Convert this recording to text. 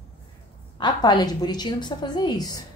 A palha de buriti não precisa fazer isso.